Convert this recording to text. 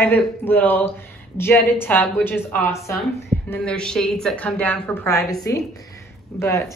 Private little jetted tub, which is awesome. And then there's shades that come down for privacy. But